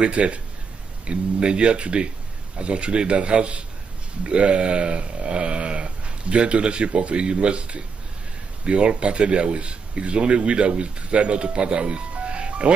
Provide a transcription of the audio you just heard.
In Nigeria today, as of today, that has joint ownership of a university. They all parted their ways. It is only we that will decide not to part our ways. And when